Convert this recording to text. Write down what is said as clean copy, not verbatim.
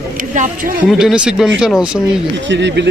Bunu denesek ben bir tane alsam iyiydi. İkili.